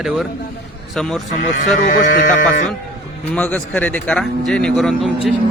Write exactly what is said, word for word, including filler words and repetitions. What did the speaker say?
वर समोर समोर सर्व गोष्टी तपासून मगच खरेदी करा, जेणेकरून तुमची.